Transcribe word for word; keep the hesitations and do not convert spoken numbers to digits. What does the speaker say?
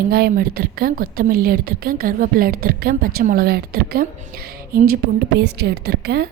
வெங்காயம் எடுத்திருக்கேன், கொத்தமல்லி எடுத்திருக்கேன், கருவேப்பிலை எடுத்திருக்கேன், பச்சை மிளகாய் எடுத்திருக்கேன், இஞ்சி பூண்டு பேஸ்ட் எடுத்திருக்கேன்.